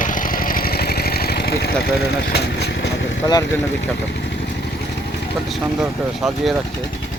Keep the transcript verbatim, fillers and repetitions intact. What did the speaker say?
বিখ্যাত হলো নরসিংদী, আমাদের কলার জন্য বিখ্যাত। কত সুন্দর করে সাজিয়ে রাখছে।